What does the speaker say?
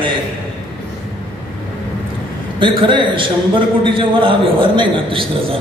म्हणजे खरं आहे, 100 कोटीच्या वर हा व्यवहार नाही नाट्यक्षेत्राचा.